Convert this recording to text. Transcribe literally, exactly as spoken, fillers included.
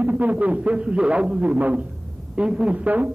Pelo consenso geral dos irmãos, em função.